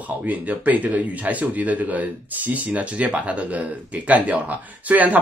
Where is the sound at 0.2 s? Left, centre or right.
Right.